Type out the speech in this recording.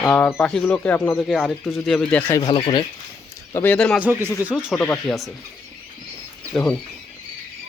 আর পাখিগুলোকে আপনাদেরকে আরেকটু যদি আমি দেখাই ভালো করে, তবে এদের মাঝেও কিছু কিছু ছোট পাখি আছে। দেখুন।